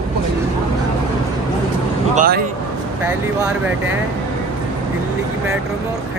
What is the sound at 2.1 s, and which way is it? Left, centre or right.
Speech, right.